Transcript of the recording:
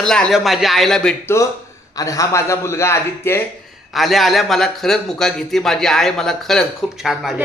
आल्या माझ्या आईला भेटतो आणि हा माझा मुलगा आदित्य आहे. आल्या आल्या मला खरंच मुका घेते माझी आई, मला खरंच खूप छान माझी.